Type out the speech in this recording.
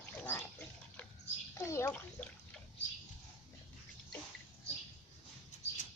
Cái gì không?